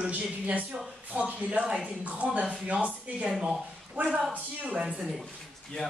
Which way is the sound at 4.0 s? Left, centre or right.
Right.